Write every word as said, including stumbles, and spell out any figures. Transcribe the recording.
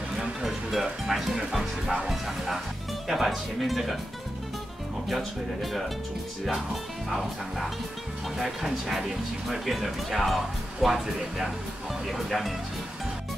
我们用特殊的埋线的方式把它往上拉，要把前面这个哦比较垂的这个组织啊，哦，把它往上拉，哦，大家看起来脸型会变得比较瓜子脸这样，哦，也会比较年轻。